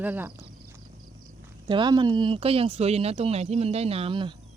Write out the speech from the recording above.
แล้วล่ะ แต่ว่ามันก็ยังสวยอยู่นะตรงไหนที่มันได้น้ำนะ